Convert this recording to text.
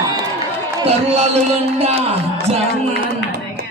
Terlalu rendah, jangan.